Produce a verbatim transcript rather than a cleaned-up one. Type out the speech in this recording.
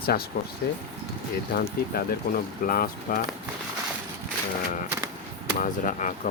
চাষ করছে এই ধানটি তাদের কোনো ব্লাস্ট বা মাজরা আক্রমণ।